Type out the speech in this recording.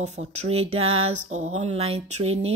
For traders or online training.